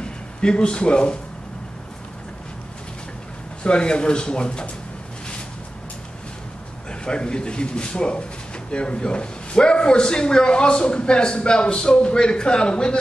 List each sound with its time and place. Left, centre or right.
0.0 s a man's voice: left
3.6 s a man's voice: left
6.9 s a man's voice: left